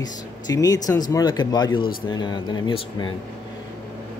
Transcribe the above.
To me, it sounds more like a Modulus than a Music Man.